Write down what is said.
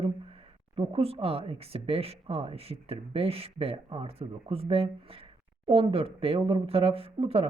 9A eksi 5A eşittir 5B artı 9B. 14B olur bu taraf. Bu taraf.